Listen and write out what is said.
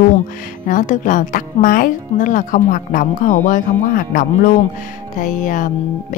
Nó tức là tắt máy, nó là không hoạt động, có hồ bơi không có hoạt động luôn. Thì.